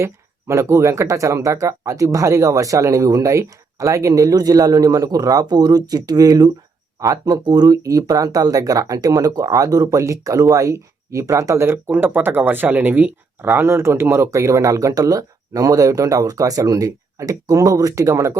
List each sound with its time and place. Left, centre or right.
0.0 s speech: right
7.8 s speech: right
11.9 s speech: right